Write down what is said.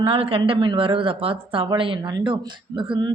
நாள் கெண்டை மீன் வருவதை பார்த்து தவளையும் நண்டும் மிகுந்த.